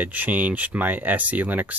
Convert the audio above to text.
I changed my SELinux